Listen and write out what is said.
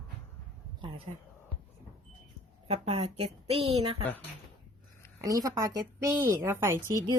ใช่ใช่สปาเกตตี้นะคะ อันนี้สปาเกตตี้เราใส่ชีสยืด